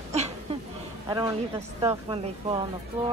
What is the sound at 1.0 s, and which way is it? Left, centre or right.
A man's voice, centre.